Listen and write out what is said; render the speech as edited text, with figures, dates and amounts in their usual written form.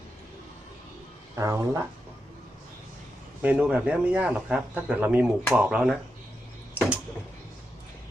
เอาละ เมนูแบบนี้ไม่ยากหรอกครับ ถ้าเกิดเรามีหมูกรอบแล้วนะ